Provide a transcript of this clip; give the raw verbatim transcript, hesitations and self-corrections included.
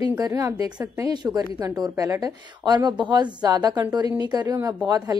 कर रही हूँ। आप देख सकते हैं ये शुगर की कंटूर पैलेट है और मैं बहुत ज़्यादा कंटूरिंग नहीं कर रही हूँ, मैं बहुत हल्की।